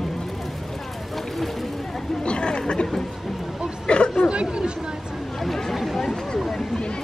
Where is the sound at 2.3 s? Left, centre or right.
Left.